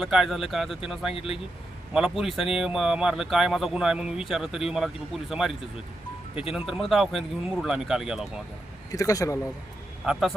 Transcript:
काय झालं काय, तर त्यानं सांगितलं की मला पोलिसांनी मारलं, काय माझा गुन्हा आहे म्हणून विचारलं तरी मला ती पोलिस मारितच होती. त्याच्यानंतर मग दवाखान्यात घेऊन मुरुडला आम्ही काल गेलो पुन्हा त्याला. तिथे कशाला आला होता? आता.